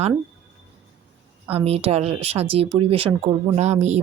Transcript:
আমি এটার সাজিয়ে পরিবেশন করব না, আমি।